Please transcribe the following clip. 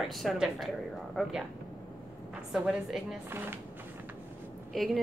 Sedimentary rock. Okay. Yeah. So what does igneous mean?